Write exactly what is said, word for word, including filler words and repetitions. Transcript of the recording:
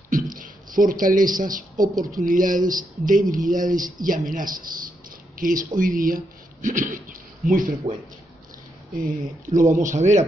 Fortalezas, oportunidades, debilidades y amenazas, que es hoy día muy frecuente. Eh, lo vamos a ver.